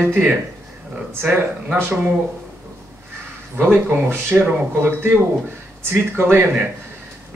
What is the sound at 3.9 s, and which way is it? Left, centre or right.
Speech, right.